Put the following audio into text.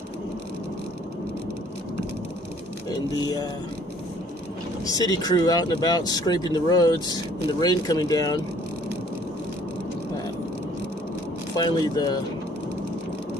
And the city crew out and about scraping the roads and the rain coming down. Finally, the